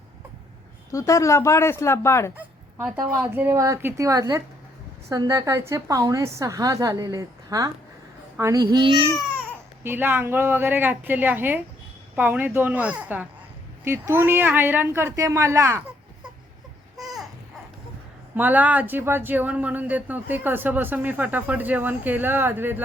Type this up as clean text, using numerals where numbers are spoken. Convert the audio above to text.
तू तर लबाड आहेस, लबाड. आता वाजलेले बघा किती वाजलेत, संध्याकाळचे 5:45 झालेले आहेत. हा, आणि हिला आंघोळ वगैरे घातलेली आहे 1:45 वाजता. तिथून ही हैराण करते मला. मला अजिबात जेवण म्हणून देत नव्हते. कसं बसं मी फटाफट जेवण केलं. अद्वैतला.